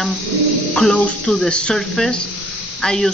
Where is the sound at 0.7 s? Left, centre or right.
Centre.